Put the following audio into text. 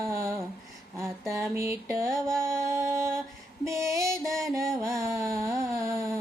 आता मिटवा भेदनवा.